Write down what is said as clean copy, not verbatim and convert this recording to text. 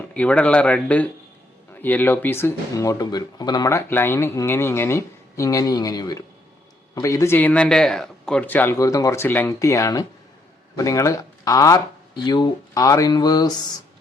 ഇവിടെയുള്ള red yellow piece ഇങ്ങോട്ടും വരും. അപ്പോൾ നമ്മുടെ ലൈൻ ഇങ്ങനെ ഇങ്ങനെ ഇങ്ങനെ ഇങ്ങനെ വരും. അപ്പോൾ ഇത് ചെയ്യുന്നതിന്റെ കുറച്ച് അൽഗോരിതം കുറച്ച് ലെങ്തിയാണ്. അപ്പോൾ നിങ്ങൾ R U R inverse.